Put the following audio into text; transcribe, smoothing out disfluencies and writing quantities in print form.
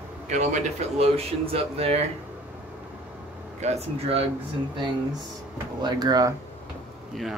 Got all my different lotions up there. Got some drugs and things. Allegra, you know.